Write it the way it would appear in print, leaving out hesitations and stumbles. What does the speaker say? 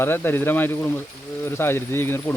വളരെ ദരിദ്രമായിട്ട് ഒരു സാഹചര്യത്തിൽ ജീവിക്കുന്ന ഒരു കുടുംബം.